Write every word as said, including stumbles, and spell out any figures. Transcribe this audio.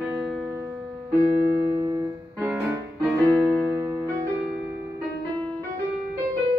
(no speech)